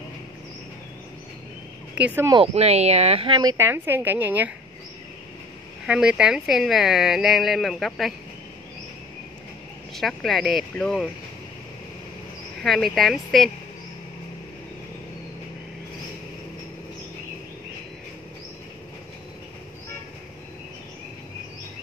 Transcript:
Cây số 1 này 28 cm cả nhà nha. 28 cm và đang lên mầm gốc đây. Rất là đẹp luôn. 28 cm.